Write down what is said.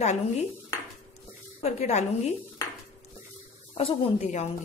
डालूंगी करके डालूंगी और उसको गूंदती जाऊंगी।